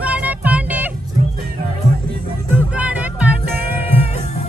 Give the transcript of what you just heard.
Pandey.